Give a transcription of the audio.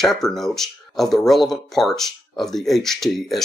Chapter notes of the relevant parts of the HTSUS.